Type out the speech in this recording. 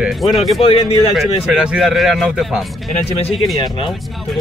Bueno, què podríem dir d'Algemesí? Per així darrere Arnau té fam. En Algemesí què n'hi ha, Arnau? Tu que